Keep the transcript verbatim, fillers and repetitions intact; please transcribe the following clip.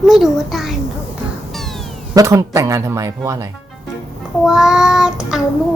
ไม่รู้ว่าตายหรือเปล่า แล้วทนแต่งงานทำไมเพราะว่าอะไร เพราะว่าเอาลูก